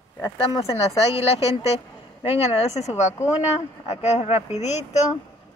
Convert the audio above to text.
Ya estamos en Las Águilas, gente. Vengan a darse su vacuna. Acá es rapidito.